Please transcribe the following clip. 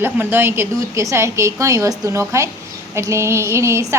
લખમણ દહીં કે દૂધ કે સાય કે એ કંઈ વસ્તુ ન ખાય, એટલે એની.